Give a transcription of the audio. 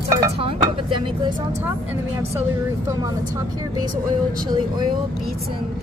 It's our tongue with a demi-glaze on top, and then we have celery root foam on the top here, basil oil, chili oil, beets, and